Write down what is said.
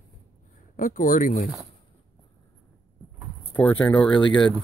accordingly. Pour turned out really good.